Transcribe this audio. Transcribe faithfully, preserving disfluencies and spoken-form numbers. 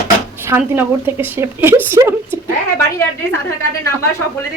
শান্তিনগর থেকে শেফ এসে। হ্যাঁ হ্যাঁ বাড়ির অ্যাড্রেস, আধার কার্ডের নাম্বার সব বলে।